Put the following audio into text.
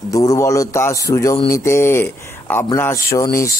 দুর্বলতার সুযোগ নিতে আপনার শনি।